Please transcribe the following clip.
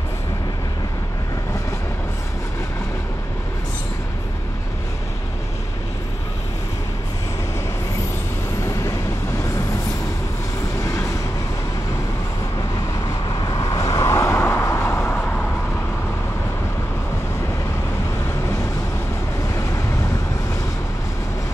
(no speech)